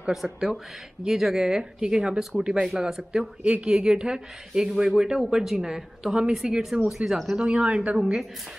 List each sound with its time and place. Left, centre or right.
0.1 s speech: centre
7.4 s speech: centre